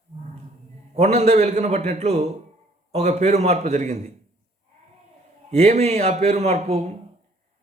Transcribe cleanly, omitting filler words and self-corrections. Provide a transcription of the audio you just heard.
కొండందే వెలుకన పట్టినట్లు ఒక పేరు మార్పు జరిగింది. ఏమి ఆ పేరు మార్పు?